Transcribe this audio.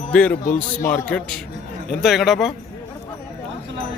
Pebbair bulls market. ఎంత ఎక్కడాబా?